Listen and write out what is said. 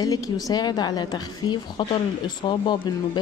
ذلك يساعد على تخفيف خطر الإصابة بالنوبات.